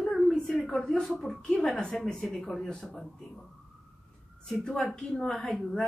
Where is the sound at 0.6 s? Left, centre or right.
Centre.